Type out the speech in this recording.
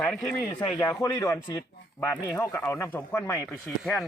สารเคมีใส่ยาโคลิดอนฉีดบาดนี้เฮาก็เอาน้ำส้มควันไม้ไปฉีดแทน